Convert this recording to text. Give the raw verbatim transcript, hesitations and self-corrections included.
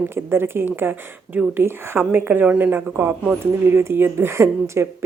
ఇద్దరికి ఇంకా డ్యూటీ. అమ్మ ఇక్కడ చూడండి, నాకు కోపం అవుతుంది, వీడియో తీయొద్దు అని చెప్పి.